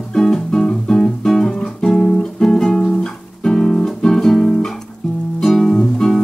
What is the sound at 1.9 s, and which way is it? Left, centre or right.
Music, centre.